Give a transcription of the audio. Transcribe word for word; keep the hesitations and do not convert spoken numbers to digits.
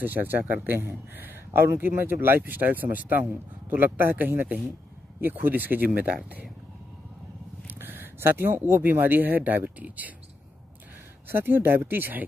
से चर्चा करते हैं और उनकी मैं जब लाइफ स्टाइल समझता हूँ तो लगता है कहीं ना कहीं ये खुद इसके जिम्मेदार थे। साथियों, वो बीमारी है डायबिटीज। साथियों, डायबिटीज है।